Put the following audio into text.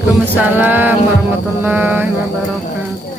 Waalaikumsalam warahmatullahi wabarakatuh.